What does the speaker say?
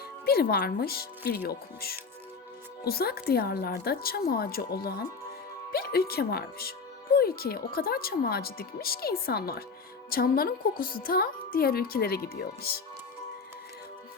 Bir varmış, bir yokmuş. Uzak diyarlarda çam ağacı olan bir ülke varmış. Bu ülkeye o kadar çam ağacı dikmiş ki insanlar, çamların kokusu ta diğer ülkelere gidiyormuş.